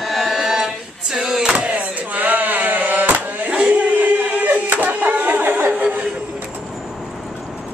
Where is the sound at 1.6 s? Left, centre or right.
Right.